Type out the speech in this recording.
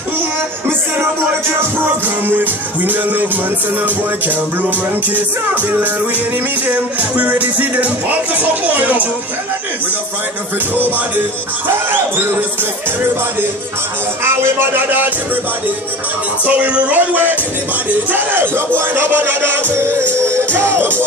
Yeah, me say no boy can't program we. We no love man, so no boy can't blow man kiss. Tell all we enemy them, we ready for them. Up to some boy now. Tell them this. We not frightened for nobody. Tell them. We respect everybody. And we better than everybody. So we will run away. Anybody. Tell them. No boy no better than. Go.